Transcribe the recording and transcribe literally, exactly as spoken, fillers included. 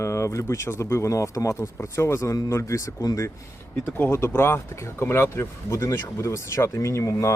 В будь-який час доби воно автоматом спрацьовує за нуль цілих дві десятих секунди. І такого добра, таких акумуляторів в будиночку буде вистачати мінімум на